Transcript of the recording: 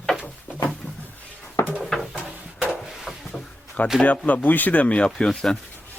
Kadir abla, bu işi de mi yapıyorsun sen?